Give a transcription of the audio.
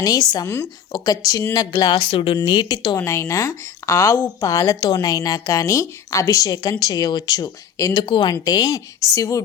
కనీసం ఒక చిన్న గ్లాసుడు నీటితోనైనా ఆవు పాలతోనైనా కానీ అభిషేకం చేయవచ్చు. ఎందుకు అంటే శివుడు.